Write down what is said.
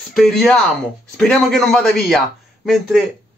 Speriamo, speriamo che non vada via. Mentre